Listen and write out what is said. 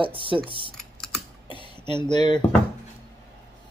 That sits in there.